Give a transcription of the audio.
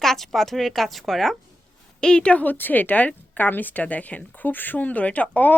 কাজ পাথরের কাজ করা। এইটা হচ্ছে এটার কামিজটা দেখেন, খুব সুন্দর। এটা।